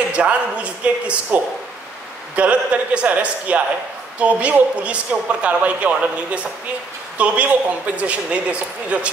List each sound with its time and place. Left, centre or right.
0.1 s speech: right